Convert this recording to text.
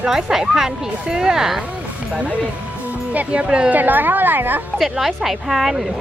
700 สายพันธุ์ผีเสื้อ เพียบเลย 700เท่าไหร่นะ 700 สายพันธุ์